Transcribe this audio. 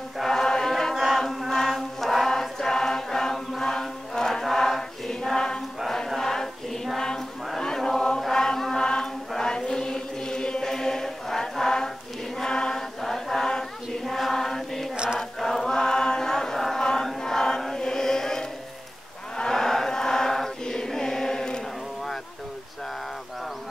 Kāyakammaṃ vācākammaṃ padakkhiṇaṃ, padakkhiṇaṃ manokammaṃ paṇidhī te padakkhiṇā, padakkhiṇāni katvāna labhantatthe padakkhiṇe. Bhavatu sabba